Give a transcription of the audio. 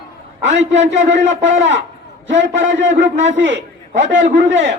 आणि त्यांच्या जोडीला पळाला जय पराजय ग्रुप नाशिक, हॉटेल गुरुदेव.